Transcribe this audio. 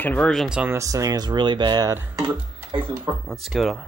Convergence on this thing is really bad. Let's go to